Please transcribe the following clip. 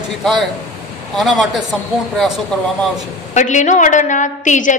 થાય આના માટે સંપૂર્ણ પ્રયાસો કરવામાં આવશે. બદલીનો ઓર્ડરના ત્રીજા.